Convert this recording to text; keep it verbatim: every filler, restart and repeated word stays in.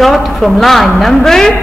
Start from line number.